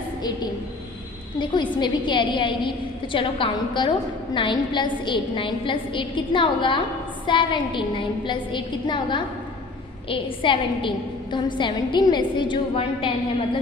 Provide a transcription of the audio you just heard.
18। देखो इसमें भी कैरी आएगी, तो चलो काउंट करो। 9 प्लस 8, 9 प्लस 8 कितना होगा? 17। 9 प्लस 8 कितना होगा? 17। तो हम 17 में से जो 110 है, मतलब।